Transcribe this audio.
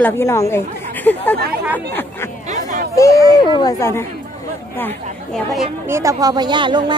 ล่ะพี่น้องเอ้ย อิ๊ว ว่าซั่นนะ จ้ะ เนี่ย พระเอก มีแต่พ่อพญาลงมา